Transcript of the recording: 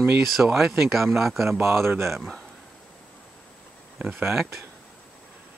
Me, so I think I'm not going to bother them. In fact,